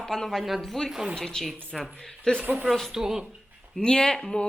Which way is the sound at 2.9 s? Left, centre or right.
Centre.